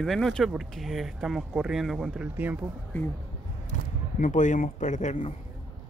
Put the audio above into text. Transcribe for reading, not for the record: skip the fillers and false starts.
De noche porque estamos corriendo contra el tiempo y no podíamos perdernos.